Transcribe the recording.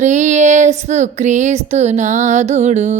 శ్రీయేసు క్రీస్తు నాథుడు.